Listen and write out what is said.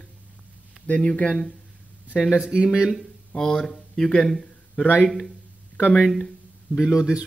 Then you can send us email or you can write comment below this.